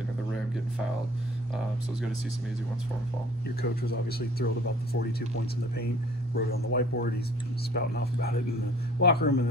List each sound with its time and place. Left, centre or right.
3.6 s speech: left
6.7 s speech: left